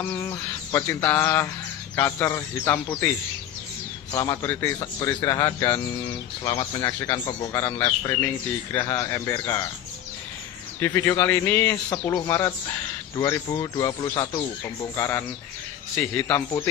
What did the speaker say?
Pecinta kacer hitam putih, selamat beristirahat dan selamat menyaksikan pembongkaran live streaming di Graha MBRK. Di video kali ini 10 Maret 2021, pembongkaran si hitam putih.